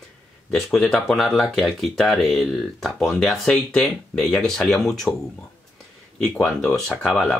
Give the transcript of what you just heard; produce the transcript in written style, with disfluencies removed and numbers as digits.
Después de taponarla, que al quitar el tapón de aceite veía que salía mucho humo. Y cuando sacaba la